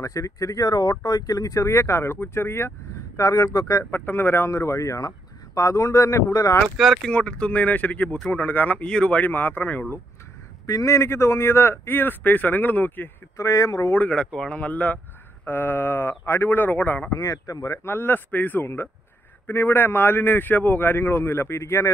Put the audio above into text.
ശരിക്കും ഒരു ഓട്ടോയ്ക്ക് അല്ലെങ്കിൽ ചെറിയ കാറുകൾക്കൊക്കെ പെട്ടെന്ന് വരാവുന്നൊരു വഴിയാണ്. അപ്പോൾ അതുകൊണ്ട് തന്നെ കൂടുതൽ ആൾക്കാർക്ക് ഇങ്ങോട്ട് എത്തുന്നതിന് ശരിക്കും ബുദ്ധിമുട്ടുണ്ട്. കാരണം ഈ ഒരു വഴി മാത്രമേ ഉള്ളൂ. പിന്നെ എനിക്ക് തോന്നിയത് ഈ ഒരു സ്പേസാണ്. നിങ്ങൾ നോക്കി, ഇത്രയും റോഡ് കിടക്കുവാണ്. നല്ല അടിപൊളി റോഡാണ്, അങ്ങേയറ്റം വരെ നല്ല സ്പേസും ഉണ്ട്. പിന്നെ ഇവിടെ മാലിന്യ നിക്ഷേപമോ കാര്യങ്ങളോ ഒന്നുമില്ല. അപ്പോൾ ഇരിക്കാൻ